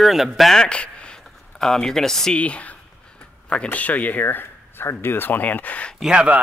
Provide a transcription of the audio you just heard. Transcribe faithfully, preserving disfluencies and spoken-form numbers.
Here in the back, um, you're gonna see, if I can show you here, it's hard to do this one hand. You have a